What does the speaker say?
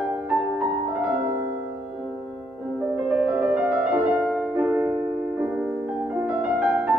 (no speech)